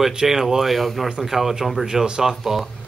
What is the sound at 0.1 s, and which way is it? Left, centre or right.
Speech, centre.